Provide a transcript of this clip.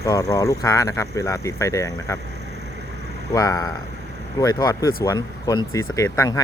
ก็รอลูกค้านะครับ เวลาติดไฟแดงนะครับ ว่ากล้วยทอดพืชสวนคนศรีสะเกษตั้งให้